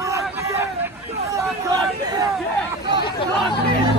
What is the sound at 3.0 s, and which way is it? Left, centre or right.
Hubbub, centre.